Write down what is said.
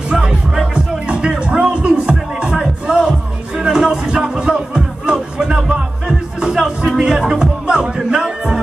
Making sure these get real loose in they tight clothes. Shoulda known she drop a low for the flow. Whenever I finish the show, she be asking for more, you know?